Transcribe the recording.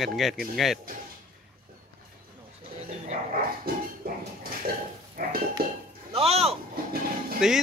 Nghẹt nghẹt nghẹt nghẹt. Nó sẽ như nhau. Tí.